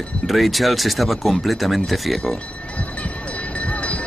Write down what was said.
Ray Charles estaba completamente ciego.